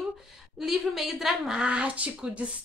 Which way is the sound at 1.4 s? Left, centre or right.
Centre.